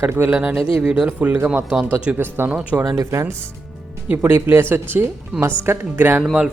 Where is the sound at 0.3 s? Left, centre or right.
Centre.